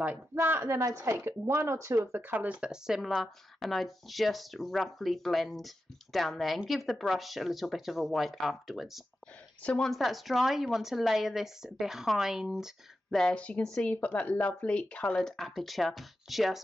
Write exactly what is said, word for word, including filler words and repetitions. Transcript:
Like that. And then I take one or two of the colours that are similar and I just roughly blend down there and give the brush a little bit of a wipe afterwards. So once that's dry, you want to layer this behind there. So you can see you've got that lovely coloured aperture just